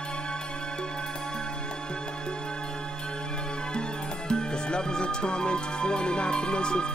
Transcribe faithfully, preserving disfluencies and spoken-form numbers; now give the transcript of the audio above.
Cause love is a torment of one and happiness of